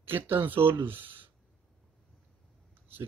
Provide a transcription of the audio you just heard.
¿Qué tan solos se